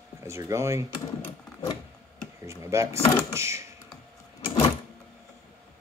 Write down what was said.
as you're going. Here's my back stitch.